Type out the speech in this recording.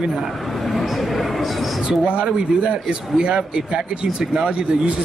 Even hot. So how do we do that? Is we have a packaging technology that uses